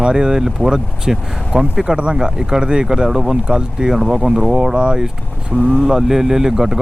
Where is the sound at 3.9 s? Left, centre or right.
Centre.